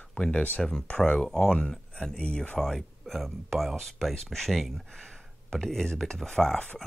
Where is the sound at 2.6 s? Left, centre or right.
Centre.